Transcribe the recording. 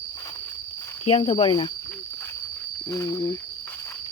เที่ยงเธอบ่นี่นะ